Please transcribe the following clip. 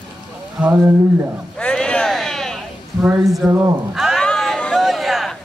Hallelujah. Amen. Praise the Lord. Hallelujah.